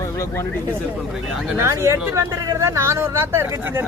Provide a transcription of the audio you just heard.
இவ்வளோ குவான்டிட்டி இங்கே சேல் பண்ணுறீங்க அங்கே? நான் எடுத்துட்டு வந்திருக்கிறதா 400 நாத்தம் இருக்கு சின்ன.